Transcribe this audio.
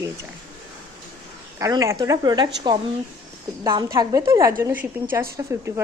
যায়, কারণ এতটা প্রোডাক্ট কম দাম থাকবে তো, যার জন্য শিপিং চার্জটা 50।